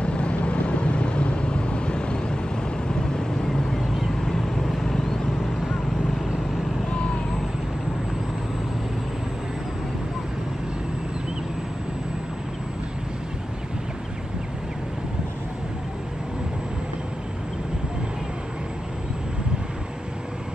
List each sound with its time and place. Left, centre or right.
0.0 s vehicle: left
4.2 s vehicle: centre
4.9 s vehicle: centre
6.9 s vehicle: left